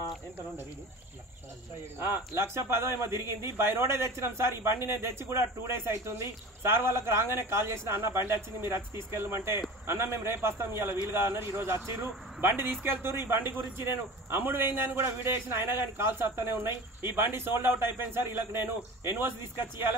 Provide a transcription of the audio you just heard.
ఎంత నుండి రీడింగ్? 1,10,000 ఏమో తిరిగింది. బై రోడే తెచ్చినాం సార్. ఈ బండి నేను తెచ్చి కూడా 2 డేస్ అవుతుంది సార్. వాళ్ళకి రాగానే కాల్ చేసిన, అన్న బండి వచ్చింది మీరు వచ్చి తీసుకెళ్ళమంటే, అన్న మేము రేపు వస్తాం ఇవాళ వీలుగా అన్నారు. ఈ రోజు వచ్చిర్రు, బండి తీసుకెళ్తుర్రు. ఈ బండి గురించి నేను అమ్ముడు పోయిందని కూడా వీడియో చేసిన, అయినా కానీ కాల్స్ వస్తూనే ఉన్నాయి. ఈ బండి సోల్డ్ అవుట్ అయిపోయింది సార్. ఇలా నేను ఎన్ఓసి తీసుకొచ్చి ఇవ్వాలి.